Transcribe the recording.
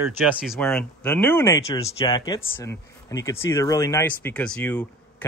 Jesse's wearing the new Naturz jackets, and you can see they're really nice because you can